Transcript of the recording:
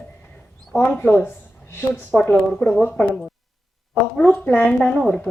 On floors, shoot ஸ்பாட்டில் அவர் கூட work பண்ணும்போது அவ்வளோ பிளான்டான ஒரு.